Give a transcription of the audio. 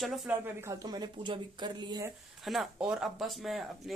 चलो फिलहाल मैं भी खाता हूँ, मैंने पूजा भी कर ली है, है ना। और अब बस मैं अपने।